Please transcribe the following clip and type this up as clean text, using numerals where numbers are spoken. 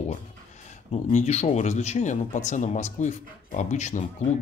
Ну, не дешевое развлечение, но по ценам Москвы в обычном клубе.